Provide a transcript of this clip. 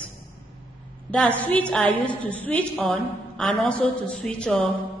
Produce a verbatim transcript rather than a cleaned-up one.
That switch are used to switch on and also to switch off.